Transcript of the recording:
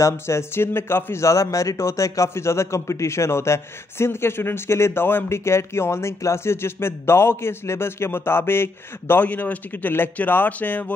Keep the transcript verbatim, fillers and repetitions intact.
Lumps है। सिंध में काफ़ी ज़्यादा मेरिट होता है, काफ़ी ज़्यादा कंपटीशन होता है। सिंध के स्टूडेंट्स के लिए दाओ M D cat की ऑनलाइन क्लासेस, जिसमें दाओ के सिलेबस के मुताबिक दाओ यूनिवर्सिटी के जो लेक्चरार्स हैं वो।